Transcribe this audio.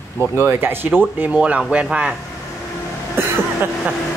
Một người chạy Sirius đi mua làm quen pha.